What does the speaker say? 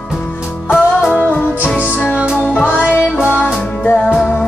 Oh, chasing a white line down.